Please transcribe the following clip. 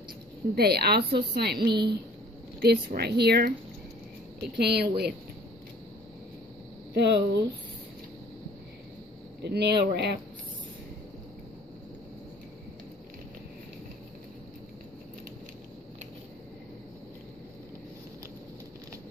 They also sent me this right here. It came with those, the nail wraps.